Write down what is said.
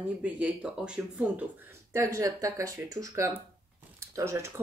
Niby jej to 8 funtów. Także taka świeczuszka to rzecz.